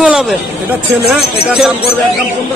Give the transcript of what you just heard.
হবে? এটা ছেলে, এটার দাম পড়বে একদম।